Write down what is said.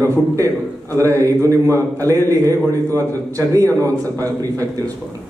ಹುಟ್ಟೇನು ಅಂದ್ರೆ ಇದು ನಿಮ್ಮ ತಲೆಯಲ್ಲಿ ಹೇಗೆ ಹೊಳಿತು, ಅದ್ರ ಜರ್ನಿ ಅನ್ನೋ ಒಂದು ಸ್ವಲ್ಪ ಬ್ರೀಫ್ ಆಗಿ ತಿಳಿಸ್ಬೋದು.